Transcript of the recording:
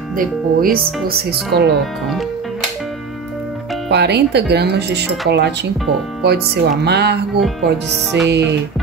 Depois vocês colocam 40 gramas de chocolate em pó. Pode ser o amargo, pode ser